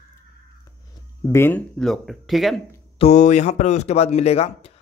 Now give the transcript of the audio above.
Been locked, ठीक है। तो यहाँ पर उसके बाद मिलेगा।